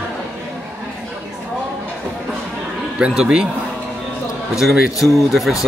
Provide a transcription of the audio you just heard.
Bento B, which is gonna be two different.